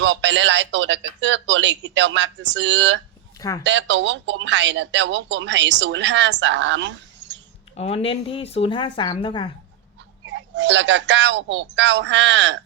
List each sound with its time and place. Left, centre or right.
0.0 s speech: right
7.8 s speech: left
10.2 s speech: right